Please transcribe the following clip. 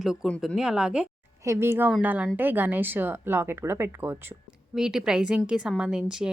Look ఉంటుంది. అలాగే హెవీగా ఉండాలంటే గణేష్ లాకెట్ కూడా పెట్టుకోవచ్చు. వీటి ప్రైజింగ్కి సంబంధించి.